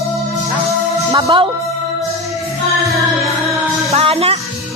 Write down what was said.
Mabaw. Paana.